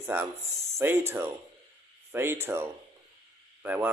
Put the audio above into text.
3 fatal fatal แปลว่า